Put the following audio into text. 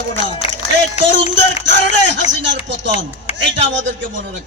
না। এই তরুণদের কারণে হাসিনার পতন, এটা আমাদেরকে মনে রাখতে।